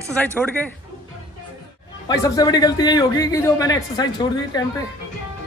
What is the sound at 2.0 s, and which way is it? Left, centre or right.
A man's voice, centre.